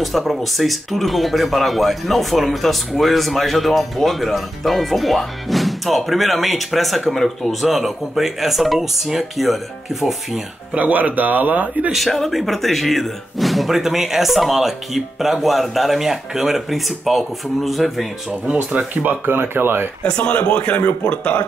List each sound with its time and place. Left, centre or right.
0.0 s speech: centre
10.7 s speech: right
11.9 s speech: centre
18.5 s speech: right
19.0 s speech: right
20.0 s speech: left